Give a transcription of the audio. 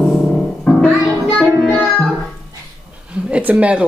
I don't know. It's a medal.